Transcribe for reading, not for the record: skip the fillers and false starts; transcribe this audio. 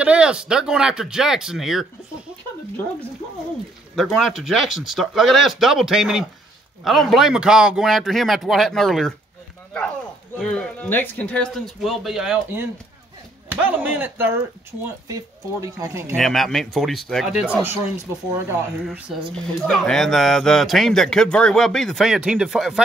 At this. They're going after Jackson here. What kind of drugs is on? They're going after Jackson. Look at this, double teaming him. I don't blame McCall going after him after what happened earlier. Your next contestants will be out in about a minute, 30, 20, 50, 40. I can't count. Yeah, I'm out minute 40 seconds. I did some shrooms before I got here, so. And the team that could very well be the team that